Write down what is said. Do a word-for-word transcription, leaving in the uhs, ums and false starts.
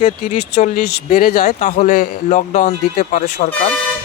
তিরিশ চল্লিশ বেড়ে যায়, তাহলে লকডাউন দিতে পারে সরকার।